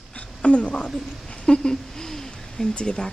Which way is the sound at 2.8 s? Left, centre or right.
Left.